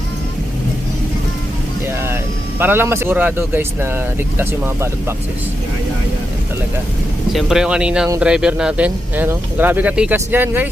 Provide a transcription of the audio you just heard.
Yan. Para lang masigurado guys na ligtas yung mga ballot boxes. Yeah. Yan talaga. Siyempre yung kaninang driver natin. Ayan o. Grabe katikas niyan guys.